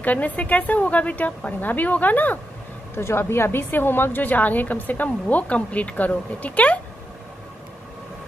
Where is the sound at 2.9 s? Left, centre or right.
Left.